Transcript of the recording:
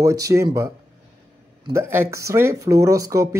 Chamber. The X-ray fluoroscopy